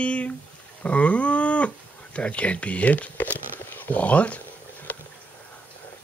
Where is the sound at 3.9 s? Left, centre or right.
Left.